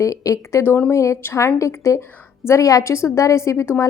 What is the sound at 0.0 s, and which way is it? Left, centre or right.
Speech, left.